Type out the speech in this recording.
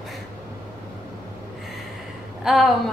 Oh.